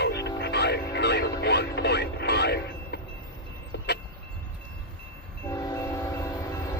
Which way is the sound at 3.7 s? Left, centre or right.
Left.